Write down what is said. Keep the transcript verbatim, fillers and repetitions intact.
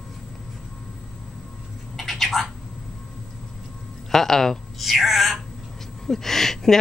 Uh-oh. No.